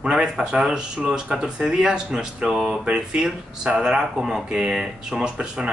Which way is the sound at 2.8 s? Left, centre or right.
Centre.